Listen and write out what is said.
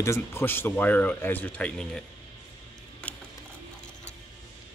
It doesn't push the wire out as you're tightening it.